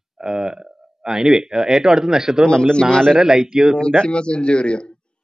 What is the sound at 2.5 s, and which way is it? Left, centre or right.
Speech, centre.